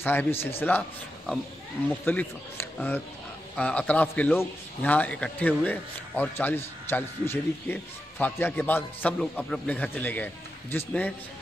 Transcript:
साहिबी सिलसिला मुख्तलिफ अतराफ़ के लोग यहाँ इकट्ठे हुए और 40वीं शरीफ के फातिहा के बाद सब लोग अपने अपने घर चले गए, जिसमें।